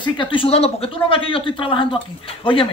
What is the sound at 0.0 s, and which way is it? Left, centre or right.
Speech, centre.